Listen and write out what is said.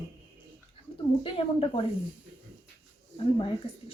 ঠাকুর তো মোটেই এমনটা করেননি। আমি মায়ের কাছ থেকে।